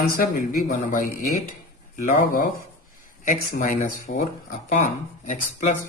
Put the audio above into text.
Answer will be 1 by 8 log of x minus 4 upon x plus.